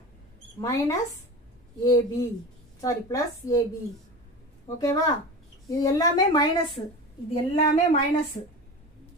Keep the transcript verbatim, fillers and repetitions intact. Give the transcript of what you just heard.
Minus A B, sorry, plus A B. ஓகேவா? இது எல்லாமே மைனஸ், இது எல்லாமே மைனஸ்.